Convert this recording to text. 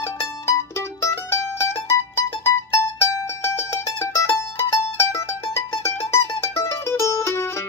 (no speech)